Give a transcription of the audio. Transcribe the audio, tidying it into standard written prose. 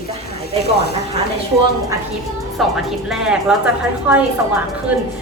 จะหายไปก่อนนะคะ ในช่วงอาทิตย์ 2 อาทิตย์แรกแล้วจะค่อยๆ สว่างขึ้น